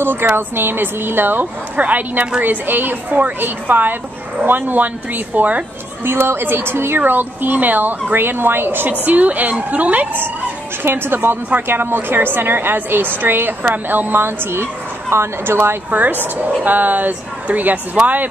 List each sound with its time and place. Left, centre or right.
0.0 s a sound: right
0.3 s a woman's voice: right
6.0 s a woman's voice: right
9.0 s a woman's voice: right
15.9 s a woman's voice: right